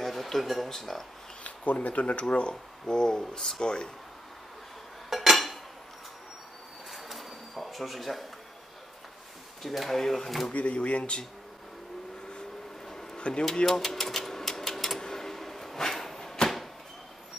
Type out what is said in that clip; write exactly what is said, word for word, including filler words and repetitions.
还在炖着东西呢，锅里面炖着猪肉，哇，すごい。好，收拾一下。这边还有一个很牛逼的油烟机，很牛逼哦。